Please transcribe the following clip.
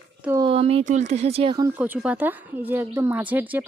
তো আমি তুলতে এসেছি এখন কচু পাতা। এই যে একদম মাঝের যে।